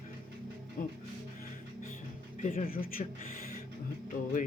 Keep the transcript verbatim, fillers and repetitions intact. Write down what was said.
Оп. Все, пирожочок готовий.